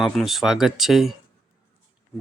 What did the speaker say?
આપનું સ્વાગત છે.